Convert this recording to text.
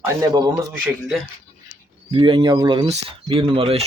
Anne babamız bu şekilde. Büyüyen yavrularımız bir numara.